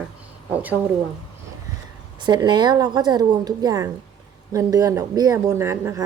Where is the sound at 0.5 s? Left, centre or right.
Centre.